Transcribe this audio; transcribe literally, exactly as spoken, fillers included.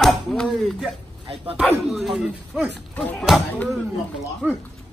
អើយ ឯងតត់អើយ ឯងជាប់ប្រឡោះ។